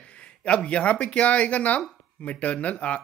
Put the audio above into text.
अब यहां पे क्या आएगा नाम, मैटरनल।